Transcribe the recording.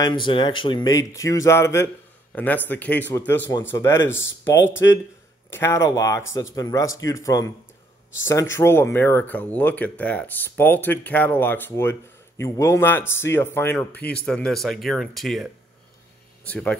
And actually made cues out of it, and that's the case with this one. So that is spalted Katalox that's been rescued from Central America. Look at that. Spalted Katalox wood. You will not see a finer piece than this, I guarantee it. Let's see if I